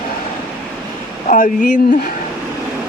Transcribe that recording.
А він.